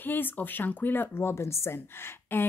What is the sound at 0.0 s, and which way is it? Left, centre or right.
A woman's voice, left.